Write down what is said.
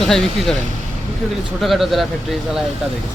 কোথায় বিক্রি করেন? বিক্রি করি ছোটোখাটো যারা ফ্যাক্টরি চালায় তাদের কাছে।